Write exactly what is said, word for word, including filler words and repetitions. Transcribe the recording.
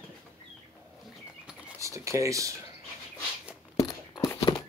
It's the case.